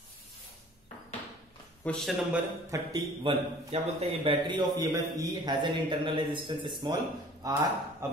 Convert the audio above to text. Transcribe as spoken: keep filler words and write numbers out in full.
Question number thirty one क्या बोलते हैं, battery of E M F E has an internal resistance small r.